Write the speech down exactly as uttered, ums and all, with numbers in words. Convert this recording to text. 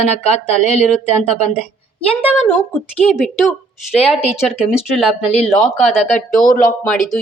ತನಕ ತಲೆಯಲ್ಲಿರುತ್ತೆ ಅಂತ ಬಂದೆ ಎಂದವನು ಕುತ್ತಿಗೆ ಬಿಟ್ಟು, ಶ್ರೇಯಾ ಟೀಚರ್ ಕೆಮಿಸ್ಟ್ರಿ ಲ್ಯಾಬ್ನಲ್ಲಿ ಲಾಕ್ ಆದಾಗ ಡೋರ್ ಲಾಕ್ ಮಾಡಿದ್ದು.